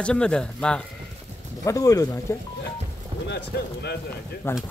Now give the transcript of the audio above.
G'unajinmidi? Man buqa deb o'yladim, aka. G'unajin, g'unajin, aka. Mana.